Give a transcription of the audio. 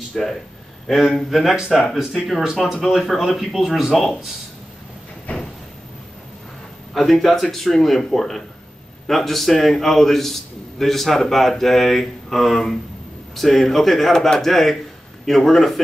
Day. And the next step is taking responsibility for other people's results. I think that's extremely important. Not just saying, oh, they just had a bad day. Saying, okay, they had a bad day, you know, we're going to